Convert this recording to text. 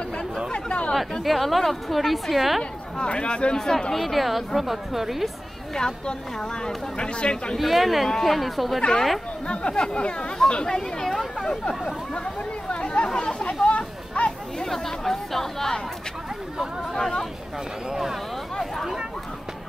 But there are a lot of tourists here. Beside me, there are a group of tourists. Leanne and Ken is over there.